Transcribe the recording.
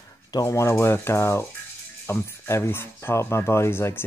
Don't want to work out. Every part of my body's like